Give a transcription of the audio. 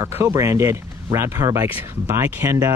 Are co-branded Rad Power Bikes by Kenda.